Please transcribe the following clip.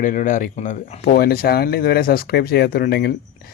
വീഡിയോയിലൂടെ അറിയിക്കുന്നത്. അപ്പോൾ എന്റെ ചാനൽ ഇതുവരെ സബ്സ്ക്രൈബ് ചെയ്യാത്തവരുണ്ടെങ്കിൽ